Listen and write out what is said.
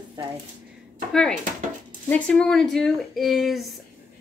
All right, next thing we're going to do is